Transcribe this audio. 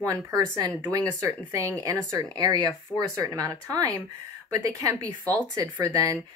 one person doing a certain thing in a certain area for a certain amount of time, but they can't be faulted for then